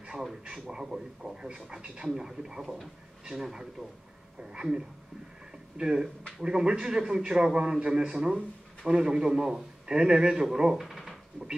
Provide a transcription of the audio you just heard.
사업을 추구하고 있고 해서 같이 참여하기도 하고 진행하기도 합니다. 이제 우리가 물질적 성취라고 하는 점에서는 어느 정도 뭐 대내외적으로 뭐.